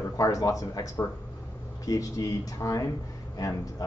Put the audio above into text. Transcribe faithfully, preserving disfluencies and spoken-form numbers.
Requires lots of expert P H D time and